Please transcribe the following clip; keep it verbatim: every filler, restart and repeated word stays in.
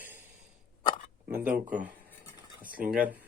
Mydełko Haslinger.